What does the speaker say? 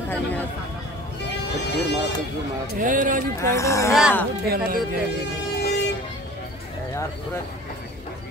दूर मारा, दूर मारा। ए राजू, पैदा देखा दूर। यार पूरा।